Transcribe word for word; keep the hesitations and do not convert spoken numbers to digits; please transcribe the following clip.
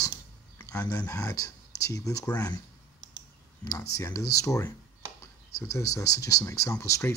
And then had tea with Gran. And that's the end of the story. So those are just some examples straight.